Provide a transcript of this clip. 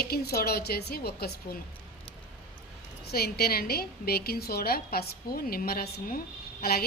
Baking soda వచ్చేసి 1 spoon. So ఇంతేనండి, baking soda, పసుపు, నిమ్మరసము, అలాగే.